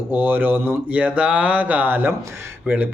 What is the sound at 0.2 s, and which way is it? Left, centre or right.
Speech, right.